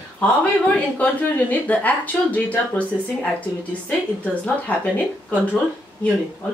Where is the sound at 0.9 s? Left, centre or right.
Centre.